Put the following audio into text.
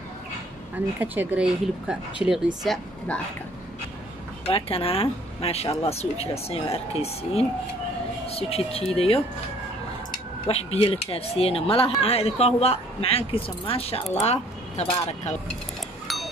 Aan idinka jeegareeya hilibka jiliciisa, ila arka. Waa kanaa, maasha Allah, si u jilicsan waa arkaysiin, si jiidjiidayo, wax biyo la taabsiiyena ma laha. Anaa idinka huba macaankiisa, maasha Allah tabaaraka.